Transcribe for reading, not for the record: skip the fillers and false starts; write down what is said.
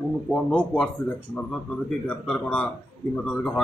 কোনো no coercive action, অর্থাৎ তাদেরকে গ্রেপ্তার করা কিংবা তাদেরকে।